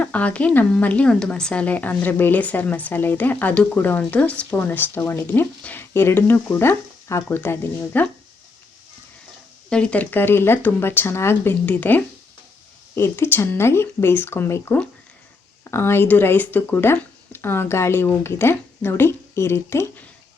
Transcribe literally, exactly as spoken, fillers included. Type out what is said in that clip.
ಹಾಗೆ ನಮ್ಮಲ್ಲಿ ಒಂದು ಮಸಾಲೆ, ಅಂದರೆ ಬೇಳೆ ಸಾರು ಮಸಾಲೆ ಇದೆ, ಅದು ಕೂಡ ಒಂದು ಸ್ಪೂನಷ್ಟು ತೊಗೊಂಡಿದ್ದೀನಿ. ಎರಡನ್ನೂ ಕೂಡ ಹಾಕೋತಾ ಇದ್ದೀನಿ ಇವಾಗ. ನೋಡಿ, ತರಕಾರಿ ಎಲ್ಲ ತುಂಬ ಚೆನ್ನಾಗಿ ಬೆಂದಿದೆ. ಈ ರೀತಿ ಚೆನ್ನಾಗಿ ಬೇಯಿಸ್ಕೊಬೇಕು. ಇದು ರೈಸ್ದು ಕೂಡ ಗಾಳಿ ಹೋಗಿದೆ ನೋಡಿ ಈ ರೀತಿ.